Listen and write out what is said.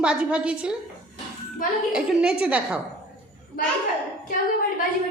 বাজি ফাটিয়েছিলে? একটু নেচে দেখাও। বাজি। কেমন করে বাজি?